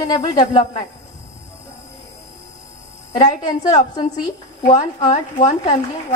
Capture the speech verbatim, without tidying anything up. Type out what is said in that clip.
Sustainable development. Right answer option C, one earth, one family.